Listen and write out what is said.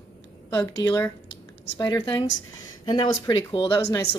Bug dealer spider things. And that was pretty cool. That was a nice